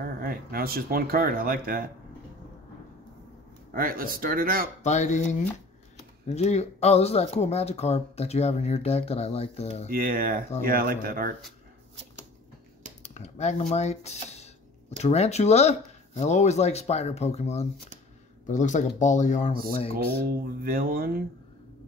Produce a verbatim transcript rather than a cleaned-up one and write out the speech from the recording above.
All right, now it's just one card. I like that. All right, let's start it out. Fighting. Did you? Oh, this is that cool Magikarp that you have in your deck that I like the. Yeah, yeah, I like that art. Magnemite, Tarantula. I always like spider Pokemon, but it looks like a ball of yarn with legs. Scovillain.